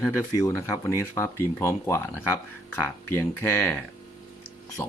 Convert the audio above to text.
ฮัดเดอร์ฟิลด์นะครับวันนี้สภาพทีมพร้อมกว่านะครับขาดเพียงแค่ 2